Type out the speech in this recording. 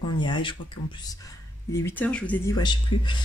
Qu'on y aille, je crois qu'en plus, il est 8h, je vous ai dit, ouais, je sais plus.